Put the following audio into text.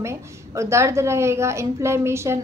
में, और दर्द रहेगा, इन्फ्लेमेशन।